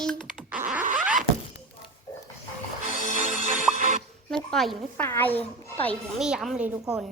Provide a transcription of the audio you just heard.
มันต่อยมันตาย ต่อยผมไม่ย้ำเลยทุกคน